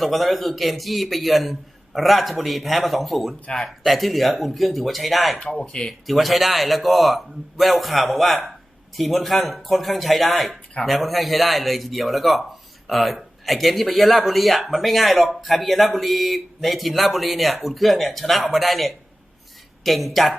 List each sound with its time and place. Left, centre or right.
0.0 s speech: centre
5.5 s speech: centre
6.1 s speech: centre